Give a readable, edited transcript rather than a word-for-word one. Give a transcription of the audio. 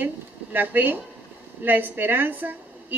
La fe, la esperanza.